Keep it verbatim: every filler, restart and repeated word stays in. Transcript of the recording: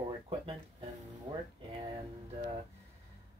For equipment and work, and uh,